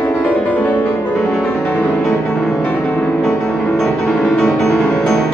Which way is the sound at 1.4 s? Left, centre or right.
Left.